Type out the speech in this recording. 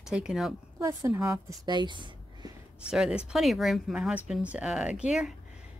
Taken up less than half the space. So there's plenty of room for my husband's gear.